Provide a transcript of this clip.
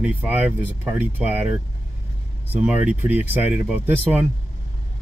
There's a party platter. So I'm already pretty excited about this one.